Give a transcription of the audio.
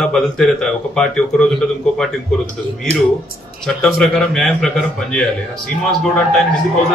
బదులుతే रहता. ఒక పార్టీ ఒక రోజు ఉంటుంది, ఇంకో పార్టీ ఇంకో రోజు ఉంటుంది. మీరు చట్టం ప్రకారం, న్యాయం ప్రకారం పనిచేయాలి. ఆ శ్రీనివాస్ గౌడ్ అంటే ఆయన ఎందుకు హౌస్?